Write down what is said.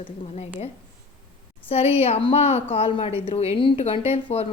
ಮನೆಗೆ. ಸರಿ, ಅಮ್ಮ ಕಾಲ್ ಮಾಡಿದರು, 8 ಗಂಟೆಯಲ್ಲಿ ಫೋನ್.